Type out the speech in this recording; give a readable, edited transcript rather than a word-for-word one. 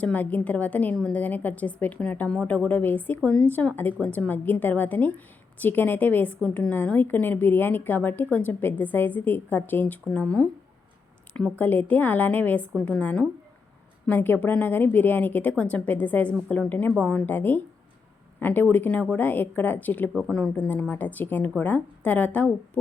మగ్గిన తర్వాత నేను ముందుగానే కట్ చేసి పెట్టుకున్న టమోటా కూడా వేసి కొంచెం అది కొంచెం మగ్గిన తర్వాతనే చికెన్ అయితే వేసుకుంటున్నాను. ఇక్కడ నేను బిర్యానీ కాబట్టి కొంచెం పెద్ద సైజు కట్ చేయించుకున్నాము ముక్కలు అయితే అలానే వేసుకుంటున్నాను. మనకి ఎప్పుడన్నా కానీ బిర్యానీకి అయితే కొంచెం పెద్ద సైజు ముక్కలు ఉంటేనే బాగుంటుంది. అంటే ఉడికినా కూడా ఎక్కడ చిట్లిపోకుండా ఉంటుందన్నమాట చికెన్ కూడా. తర్వాత ఉప్పు.